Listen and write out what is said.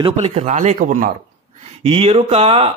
వెలుపలికి రాలేక ఉన్నారు. ఈ ఎరుక.